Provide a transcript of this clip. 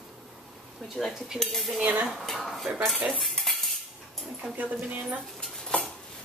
Would you like to peel your banana for breakfast? Wanna come peel the banana?